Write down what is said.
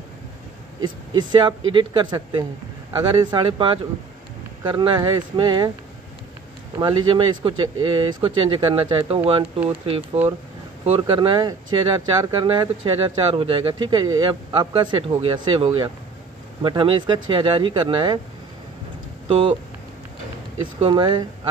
इससे आप एडिट कर सकते हैं। अगर ये 5.5 करना है, इसमें मान लीजिए मैं इसको चेंज करना चाहता हूँ, 1 2 3 4 4 करना है, 6004 करना है तो 6004 हो जाएगा, ठीक है। ये अब आपका सेट हो गया, सेव हो गया, बट हमें इसका 6000 ही करना है। तो इसको मैं